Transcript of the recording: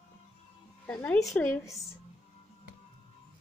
That nice, Luce?